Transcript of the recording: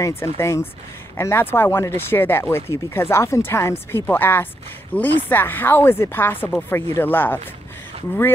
Some things. And that's why I wanted to share that with you, because oftentimes people ask, Lisa, how is it possible for you to love?